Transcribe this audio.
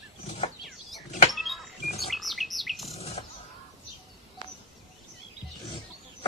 (no speech)